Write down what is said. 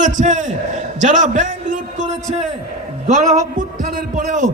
করেছে, যারা ব্যাংক লুট করেছে, গণ অভ্যুত্থানের পরেও।